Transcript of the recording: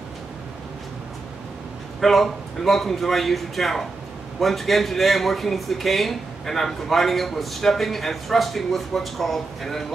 Hello, and welcome to my YouTube channel. Once again today I'm working with the cane, and I'm combining it with stepping and thrusting with what's called an